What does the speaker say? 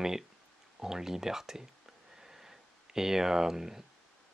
Mais en liberté. Et